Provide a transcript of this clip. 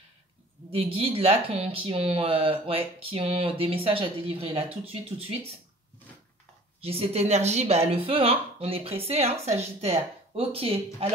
Des guides là qui ont des messages à délivrer là tout de suite, tout de suite. J'ai cette énergie, bah, le feu, hein. On est pressé, hein, Sagittaire. Ok.